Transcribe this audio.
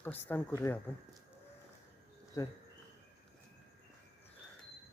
प्रस्थान करूया आपण. तर.